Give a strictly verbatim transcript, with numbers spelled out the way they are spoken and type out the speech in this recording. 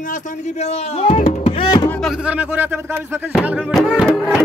आस्थान की बेला। ए भक्त कर मैं को रहते बतका।